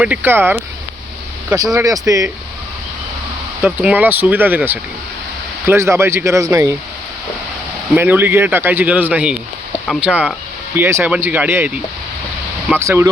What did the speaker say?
Automatic car कशासाठी असते? तर तुम्हाला सुविधा देण्यासाठी. क्लच दाबायची गरज नाही, मॅन्युअली गिअर टाकायची गरज नाही. आमच्या PI साहेबांची गाडी आहे ती. मागचा व्हिडिओ.